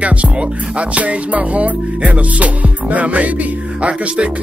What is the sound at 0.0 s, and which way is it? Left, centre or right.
Music, right.